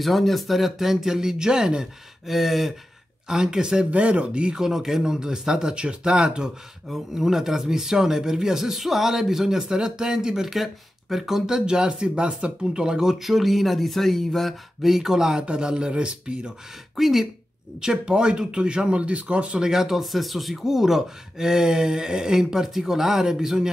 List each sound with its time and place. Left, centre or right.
0.0 s speech: centre
2.2 s speech: centre
3.3 s speech: centre
3.9 s speech: right
4.6 s speech: centre
6.9 s speech: centre; by 12.8 s right
12.8 s speech: centre
16.9 s speech: centre
17.7 s speech: centre
19.6 s speech: centre